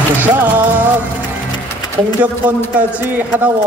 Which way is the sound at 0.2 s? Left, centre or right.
Right.